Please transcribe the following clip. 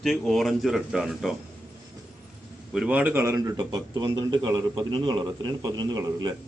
Orange red ആണ് കേട്ടോ. ഒരുപാട് കളർ ഉണ്ട് കേട്ടോ. 10-12 കളർ, 11 കളർ, എത്രയാണ്? 11 കളർ അല്ലേ?